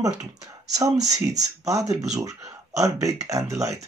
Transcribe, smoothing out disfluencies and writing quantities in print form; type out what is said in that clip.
Number 2، some seeds، بعض البذور، are big and light.